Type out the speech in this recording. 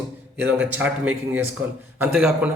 ఏదో ఒక chart making చేసుకోవాలి. అంతేకాకుండా.